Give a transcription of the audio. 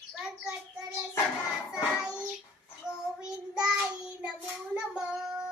ભગત સાઈ ગોવિંદાય નમો નમઃ.